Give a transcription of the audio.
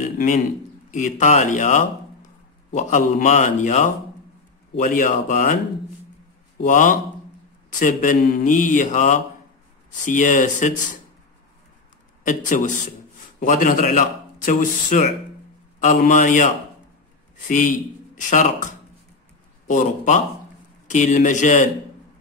من إيطاليا وألمانيا واليابان وتبنيها سياسة التوسع. وغادي نهضر على توسع ألمانيا في شرق أوروبا. كاين المجال.